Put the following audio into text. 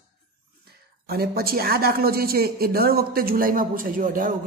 અને પછી આ દાખલો જે છે એ દર વખતે જુલાઈમાં પૂછાય. જો 18.